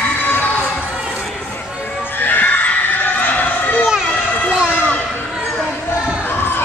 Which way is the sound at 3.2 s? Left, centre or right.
Left.